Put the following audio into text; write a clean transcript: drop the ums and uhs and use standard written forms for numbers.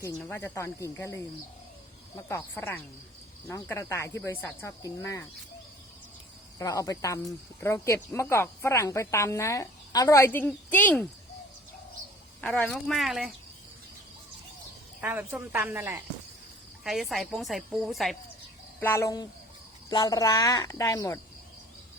กิ่งนะว่าจะตอนกิ่งก็ลืม มะกอกฝรั่ง น้องกระต่ายที่บริษัทชอบกินมาก เราเอาไปตำเราเก็บมะกอกฝรั่งไปตำนะ อร่อยจริง ๆ อร่อยมากๆเลย ตามแบบส้มตำนั่นแหละ ใครจะใส่ปงใส่ปูใส่ ปลาลง ปลาร้าได้หมด